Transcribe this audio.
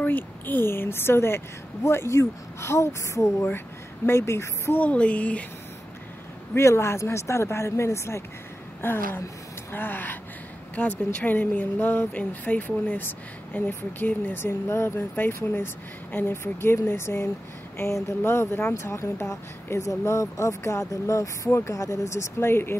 End, so that what you hope for may be fully realized. And I just thought about it, man, it's like, God's been training me in love and faithfulness and in forgiveness, in love and faithfulness and in forgiveness. And the love that I'm talking about is the love of God, the love for God that is displayed in